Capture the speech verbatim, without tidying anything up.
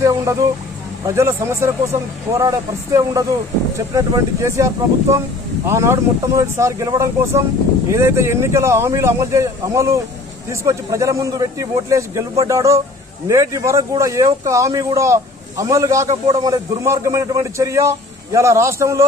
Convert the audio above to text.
ఉండదు, ప్రజల సమస్యల కోసం పోరాడే పరిస్థితే ఉండదు చెప్పినటువంటి కేసీఆర్ ప్రభుత్వం ఆనాడు మొట్టమొదటిసారి గెలవడం కోసం ఏదైతే ఎన్నికల హామీలు అమలు అమలు తీసుకొచ్చి ప్రజల ముందు పెట్టి ఓట్లేసి గెలుపడ్డాడో నేటి వరకు కూడా ఏ ఒక్క హామీ కూడా అమలు కాకపోవడం అనేది దుర్మార్గమైనటువంటి చర్య. ఇలా రాష్ట్రంలో.